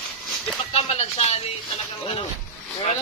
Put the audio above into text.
Di pagkamalansa, talagang ano.